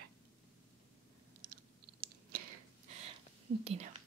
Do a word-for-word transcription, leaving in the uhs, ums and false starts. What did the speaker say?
You know,